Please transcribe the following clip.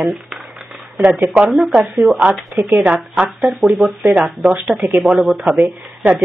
রাজ্যে corona curfew আজ থেকে রাত ৮টার পরিবর্তে রাত ১০টা থেকে বলবৎ হবে। রাজ্যের।